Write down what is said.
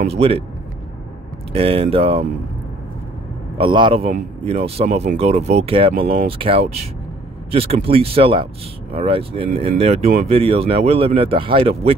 With it. And a lot of them, you know, some of them go to Vocab Malone's couch, just complete sellouts, all right? And they're doing videos. Now, we're living at the height of